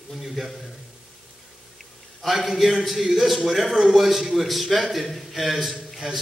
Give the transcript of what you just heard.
when you got married. I can guarantee you this, whatever it was you expected has